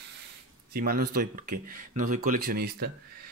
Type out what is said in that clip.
Si mal no estoy, porque no soy coleccionista.